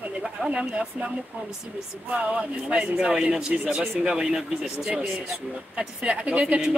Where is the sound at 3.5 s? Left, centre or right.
Centre.